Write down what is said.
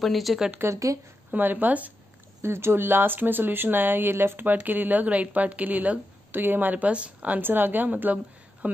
ऊपर नीचे कट करके हमारे पास जो लास्ट में सोल्यूशन आया, ये लेफ्ट पार्ट के लिए अलग, राइट पार्ट के लिए अलग, तो ये हमारे पास आंसर आ गया। मतलब।